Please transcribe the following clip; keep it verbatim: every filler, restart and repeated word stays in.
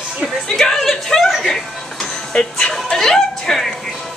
You got a liturgy. It. A liturgy.